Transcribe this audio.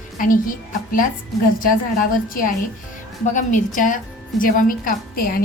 आणि ही आपल्याच घरच्या झाडावरची आहे. बघा, मिरच्या जेव्हा मी कापते आणि